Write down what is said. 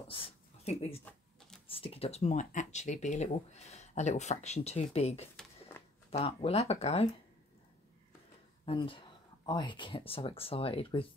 I think these sticky dots might actually be a little fraction too big, but we'll have a go. And I get so excited with